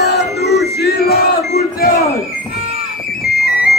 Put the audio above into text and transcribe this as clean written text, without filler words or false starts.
Anul și la mulți ani!